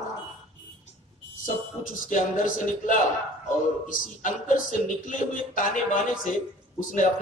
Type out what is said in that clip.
सब कुछ उसके अंदर से निकला और इसी अंदर से निकले हुए ताने बाने से उसने अपने।